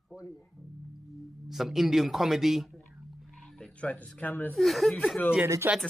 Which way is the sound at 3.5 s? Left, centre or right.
Centre.